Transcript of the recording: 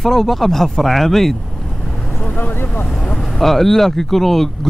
وباقا محفره عامين. لا كيكونوا.